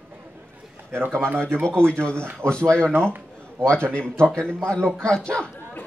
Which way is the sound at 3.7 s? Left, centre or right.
Centre.